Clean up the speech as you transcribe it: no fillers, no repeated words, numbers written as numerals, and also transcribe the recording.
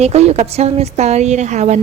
นี้ก็อยู่กับช่อง New Story นะคะวัน